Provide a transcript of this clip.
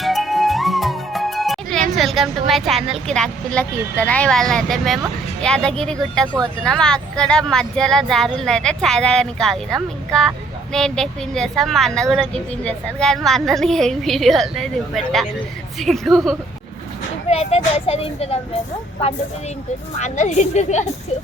Friends, welcome to my channel కిరాక్ పిల్ల కీర్తన. ఇవాళ అయితే మేము యాదగిరి గుట్టకు పోతున్నాం. అక్కడ మధ్యలో దారిలో అయితే చాయ్ తాగడానికి ఆగినాం. ఇంకా నేను టిఫిన్ చేస్తాను, మా అన్న కూడా టిఫిన్ చేస్తాడు. కానీ మా అన్నని ఏ వీడియోలో చూపెట్టా, సిగ్గు. ఇప్పుడైతే దోశ తింటున్నాం మేము. పండుగ తింటున్నాం, మా అన్న తింటున్నాడు.